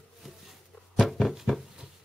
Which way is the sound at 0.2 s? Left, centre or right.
Centre.